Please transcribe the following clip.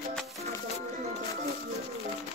I don't like my dentures using.